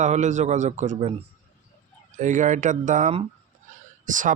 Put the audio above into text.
তাহলে যোগাযোগ করবেন। এই গাড়িটার দাম।